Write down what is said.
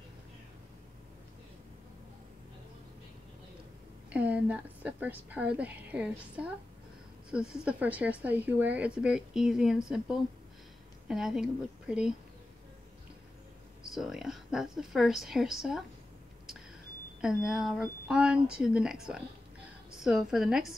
And that's the first part of the hairstyle. So this is the first hairstyle you can wear. It's very easy and simple, and I think it looks pretty. So yeah, that's the first hairstyle. And now we're on to the next one. So for the next